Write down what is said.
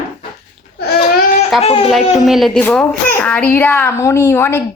কাপড়গুলো একটু মেলে দিব। আর ইরা মনি অনেক।